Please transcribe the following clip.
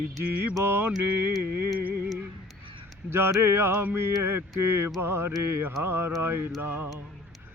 জীবনে যারে আমি একেবারে হারাইলাম।